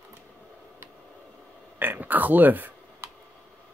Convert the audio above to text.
And Cliff.